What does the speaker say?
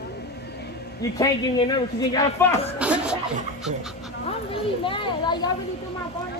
You can't give me your number because you ain't got a phone. I'm really mad. Like, y'all really threw my phone.